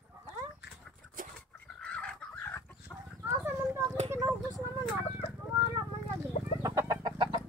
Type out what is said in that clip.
Asa man to akong kinugos nga manok? Wala man lagi.